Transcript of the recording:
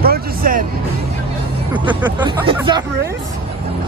Bro just said, is that race?